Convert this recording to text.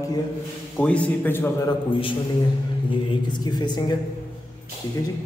की है, कोई सीपेज वगैरह कोई इशू नहीं है। ये एक इसकी फेसिंग है, ठीक है जी।